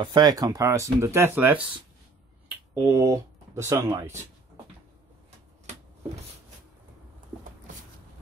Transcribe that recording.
A fair comparison, the Dethleffs or the Sunlight.